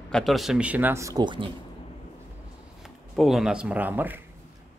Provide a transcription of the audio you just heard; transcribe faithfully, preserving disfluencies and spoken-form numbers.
которая совмещена с кухней. Пол у нас мрамор.